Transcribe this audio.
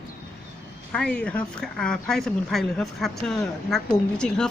ไพ่ herb ไพ่สมุนไพรหรือ herb crafter นักปรุงจริงๆ herb